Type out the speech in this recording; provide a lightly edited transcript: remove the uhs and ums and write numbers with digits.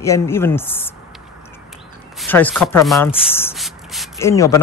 And even trace copper amounts in your